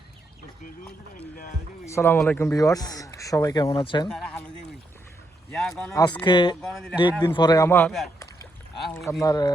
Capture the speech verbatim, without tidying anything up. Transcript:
সালাম আলাইকুম ভিউয়ার্স, সবাই কেমন আছেন? আজকে দু একদিন পরে আমার আপনার।